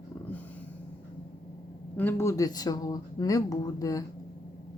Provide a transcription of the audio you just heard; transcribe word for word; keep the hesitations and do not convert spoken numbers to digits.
Не буде цього, не буде.